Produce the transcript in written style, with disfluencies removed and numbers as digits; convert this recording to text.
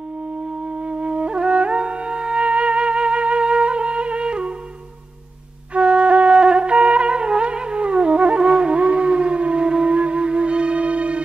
(no speech)